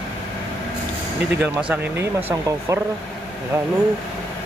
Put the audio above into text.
Ini tinggal masang ini, masang cover, lalu.